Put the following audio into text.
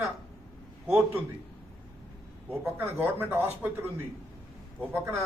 Court ఉంది, ఓ పక్కన government ఆసుపత్రి ఉంది, ఓ పక్కన.